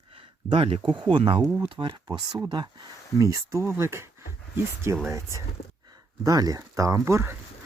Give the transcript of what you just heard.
Далі кухонна утварь, посуда, мій столик і стілець. Далі тамбур.